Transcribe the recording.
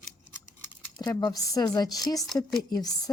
Треба все зачистити і все.